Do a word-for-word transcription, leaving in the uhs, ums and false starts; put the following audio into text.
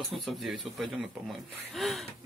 Проснуться в девять, вот пойдем и помоем.